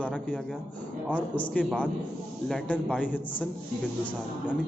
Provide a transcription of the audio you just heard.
द्वारा किया गया, और उसके बाद letter by his son Bindusara, यानी।